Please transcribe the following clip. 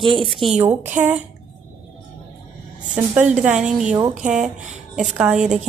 ये इसकी योक है, सिंपल डिज़ाइनिंग योक है इसका। ये देखें।